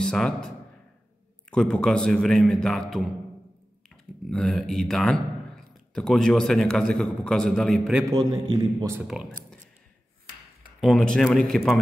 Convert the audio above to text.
Sat koji pokazuje vreme, datum i dan. Takođe ova srednja kazaljka koja pokazuje da li je prepodne ili poslepodne. On, znači, nema nikakve pametne.